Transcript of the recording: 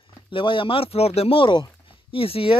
Le va a llamar flor de moro. Y si